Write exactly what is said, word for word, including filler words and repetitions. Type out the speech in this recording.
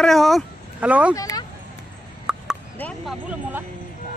रहे हो? हेलो। बाबू।